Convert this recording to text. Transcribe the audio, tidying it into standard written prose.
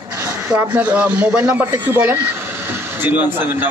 তো আপনার মোবাইল নাম্বারটা একটু বলেন। 017।